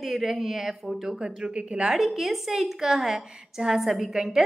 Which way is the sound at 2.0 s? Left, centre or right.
Centre.